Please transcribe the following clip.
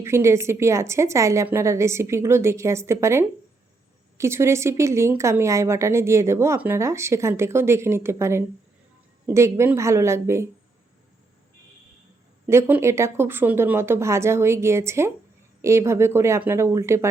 Tiffin recipe আছে, চাইলে আপনারা রেসিপিগুলো দেখে আসতে পারেন। কিছু রেসিপির লিঙ্ক আমি আই বাটনে দিয়ে দেবো, আপনারা সেখান থেকেও দেখে নিতে পারেন, দেখবেন ভালো লাগবে। দেখুন এটা খুব সুন্দর মতো ভাজা হয়ে গিয়েছে। এইভাবে করে আপনারা উল্টে।